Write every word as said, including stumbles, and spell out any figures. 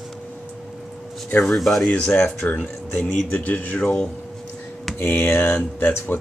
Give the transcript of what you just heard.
Everybody is after, and they need the digital, and that's what